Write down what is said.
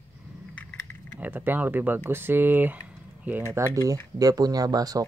Ya, tapi yang lebih bagus sih ya ini tadi, dia punya baso.